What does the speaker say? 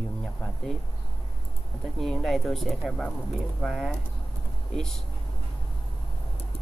Dùng nhập vào tiếp. Tất nhiên ở đây tôi sẽ khai báo một biến var x.